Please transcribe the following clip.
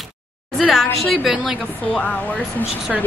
Has it actually been like a full hour since she started?